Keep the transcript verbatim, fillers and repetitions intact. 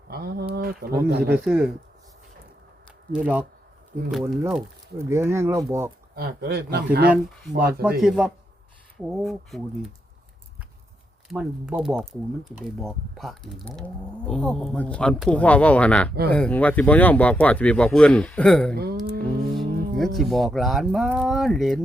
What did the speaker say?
อ๋อก็เลย ผมสิไปซื้ออยู่ดอกอยู่โดนเล่าเดี๋ยวแห้งเราบอก อ่าก็เลยนำ สิแม่นบอกมาคิดว่า โอ้กูนี่มันบ่บอกกูมันสิไปบอกพระนี่บ่ โอ้ มัน อันผู้พ่อเว้าหั่นน่ะ เออ ว่าสิบ่ยอมบอกพ่อสิไปบอกเพื่อน เออ อืม เหมือนสิบอกหลานมันเหลน